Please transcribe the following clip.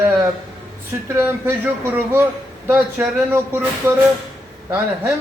Citroen Peugeot grubu, Dacia Renault grupları, yani hem